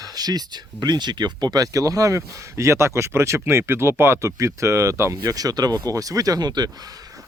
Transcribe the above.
6 блінчиків по 5 кг. Є також причепний під лопату, під там, якщо треба когось витягнути.